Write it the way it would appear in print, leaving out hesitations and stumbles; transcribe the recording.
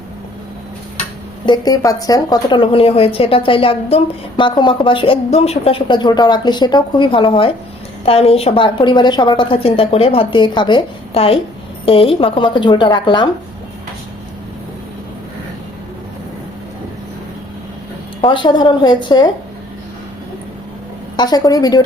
দেখতেই পাচ্ছেন কতটা লোভনীয় হয়েছে। এটা চাইলে একদম মাখো মাখো বা একদম শুকনা শুকনা ঝোলটাও রাখলে সেটাও খুবই ভালো হয়। তাই আমি সবার পরিবারের সবার কথা চিন্তা করে ভাত দিয়ে খাবে, তাই এই মাখো মাখো ঝোলটা রাখলাম। অসাধারণ হয়েছে। আশা করি ভিডিও।